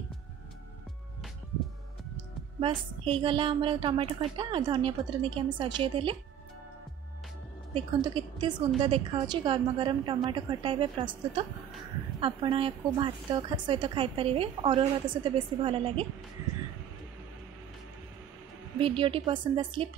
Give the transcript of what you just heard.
ବାସ୍, ହେଇଗଲା ଆମର ଟମାଟୋ ଖଟା। ଆଉ ଧନିଆ ପତ୍ର ଦେଇକି ଆମେ ସଜେଇ ଦେଲେ। ଦେଖନ୍ତୁ କେତେ ସୁନ୍ଦର ଦେଖାଯାଉଛି। ଗରମ ଗରମ ଟମାଟୋ ଖଟା ଏବେ ପ୍ରସ୍ତୁତ। ଆପଣ ୟାକୁ ଭାତ ସହିତ ଖାଇପାରିବେ, ଅରୁଆ ଭାତ ସହିତ ବେଶୀ ଭଲ ଲାଗେ। ଭିଡ଼ିଓଟି ପସନ୍ଦ ଆସିଲେ।